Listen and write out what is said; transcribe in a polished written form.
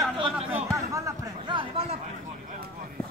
Ale, valla a prendere, Ale, valla a prendere, Ale, valla a prendere.